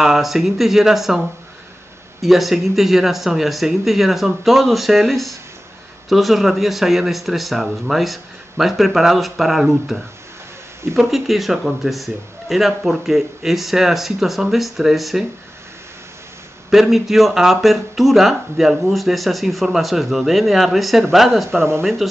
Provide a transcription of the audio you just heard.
A seguinte geração, e a seguinte geração, e a seguinte geração, todos eles, todos os ratinhos saíam estressados, mais preparados para a luta. E por que que isso aconteceu? Era porque essa situação de estresse permitiu a apertura de algumas dessas informações do DNA reservadas para momentos.